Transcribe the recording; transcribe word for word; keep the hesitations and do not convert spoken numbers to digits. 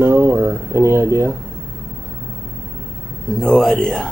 Know or any idea? No idea.